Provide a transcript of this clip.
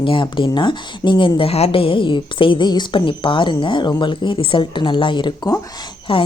அப்படின்னா நீங்கள் இந்த ஹேர் டையை செய்து யூஸ் பண்ணி பாருங்கள். உங்களுக்கு ரிசல்ட் நல்லா இருக்கும்.